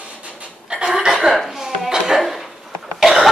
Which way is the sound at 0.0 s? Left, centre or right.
Right.